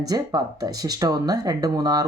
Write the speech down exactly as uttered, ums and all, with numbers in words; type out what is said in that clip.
അഞ്ച് പത്ത്, ശിഷ്ടം ഒന്ന്, രണ്ട് മൂന്ന് ആറ്.